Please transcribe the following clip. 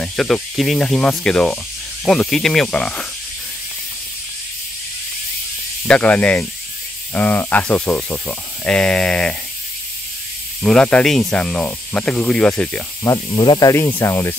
ちょっと気になりますけど、今度聞いてみようかな。だからね、うん、あ、そうそうそうそう。村田凛さんの、またググり忘れてよ。村田凛さんをです。